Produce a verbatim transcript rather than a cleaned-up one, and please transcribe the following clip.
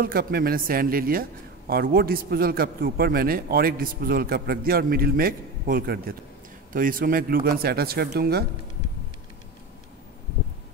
Cup में मैंने sand ले लिया और वो डिस्पोजल कप के ऊपर मैंने और एक डिस्पोजेबल कप रख दिया और मिडिल में एक होल कर दिया। तो इसको मैं ग्लू गन से अटैच कर दूंगा।